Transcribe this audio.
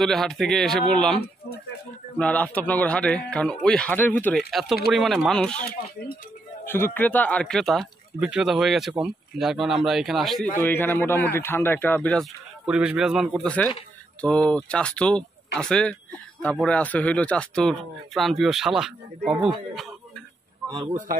হাট থেকে এসে বললাম আপনার আফতাবনগর হাটে, কারণ ওই হাটের ভিতরে এত পরিমাণে মানুষ, শুধু ক্রেতা আর ক্রেতা, বিক্রেতা হয়ে গেছে কম, যার কারণে আমরা এখানে আসছি। তো এখানে মোটামুটি ঠান্ডা একটা পরিবেশ বিরাজমান করতেছে। তো চাস্তো আছে, তারপরে আছে হইল চাস্তুর প্রাণপ্রিয় শালা বাবু।